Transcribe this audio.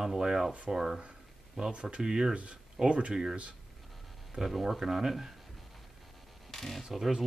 On the layout for, well, for 2 years, over 2 years that I've been working on it. And so there's a